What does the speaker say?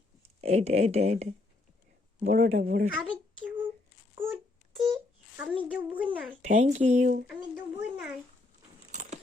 এইটা এইটা এইটা বড়টা বড়টা। আমি কি করছি? আমি দেবো না। Thank you. আমি দেবো না।